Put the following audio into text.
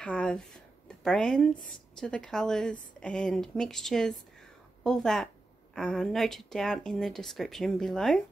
Have the brands to the colours and mixtures, all that noted down in the description below.